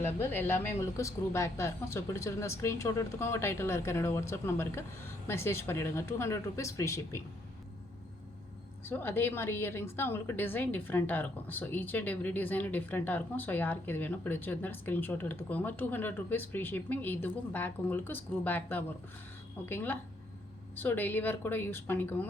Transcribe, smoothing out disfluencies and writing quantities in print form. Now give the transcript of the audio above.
Available. எல்லாமே உங்களுக்கு screw back தான் இருக்கும். ஸோ பிடிச்சிருந்த ஸ்க்ரீன்ஷாட் எடுத்துக்கோங்க. டைட்டில் இருக்க என்னோட வாட்ஸ்அப் நம்பருக்கு மெசேஜ் பண்ணிவிடுங்க. ₹200 free shipping. So அதே மாதிரி இயரிங்ஸ் தான் உங்களுக்கு டிசைன் டிஃப்ரெண்ட்டாக இருக்கும். So each and every டிசைனும் டிஃப்ரெண்ட்டாக இருக்கும். ஸோ யாருக்கு எது வேணும், பிடிச்சிருந்தால் ஸ்க்ரீன்ஷாட் எடுத்துக்கோங்க. ₹200 free shipping. இதுவும் பேக் உங்களுக்கு ஸ்க்ரூ பேக் தான் வரும். ஓகேங்களா? ஸோ டெய்லி வேர் கூட யூஸ் பண்ணிக்கோங்க.